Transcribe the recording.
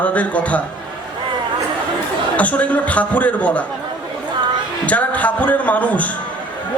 দাদাদের কথা, আসলে এগুলো ঠাকুরের বলা। যারা ঠাকুরের মানুষ।